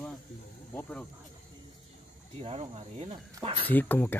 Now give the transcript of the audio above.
Vos, pero tiraron arena. Sí, como que.